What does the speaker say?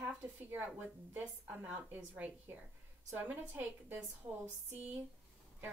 Have to figure out what this amount is right here. So I'm going to take this whole C, or